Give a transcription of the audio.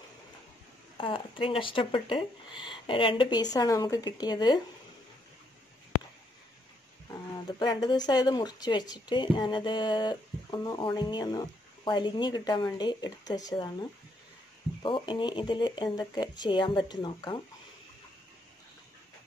അത്രയും കഷ്ടപ്പെട്ട് 2 പീസാണ് നമുക്ക് കിട്ടിയത്. അതിപ്പോൾ 2 ദിവസമായത് മുറിച്ച് വെച്ചിട്ട് ഞാനത് ഒന്ന് ഉണങ്ങി ഒന്ന് വലിഞ്ഞ് കിട്ടാൻ വേണ്ടി എടുത്തു വെച്ചതാണ്. അപ്പോൾ ഇനി ഇതിൽ എന്തൊക്കെ ചെയ്യാൻ പറ്റും നോക്കാം.